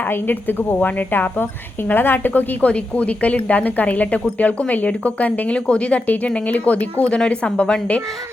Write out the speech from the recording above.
അതിന്റെ അടുത്തേക്ക് പോവാണ് കേട്ടോ. അപ്പോൾ നിങ്ങളെ നാട്ടിലേക്കൊക്കെ ഈ കൊതി കൂതിക്കലുണ്ടാന്ന് അറിയില്ല കേട്ടോ. കുട്ടികൾക്കും വലിയവർക്കൊക്കെ എന്തെങ്കിലും കൊതി തട്ടിയിട്ടുണ്ടെങ്കിൽ കൊതി കൂതണ ഒരു സംഭവമുണ്ട്.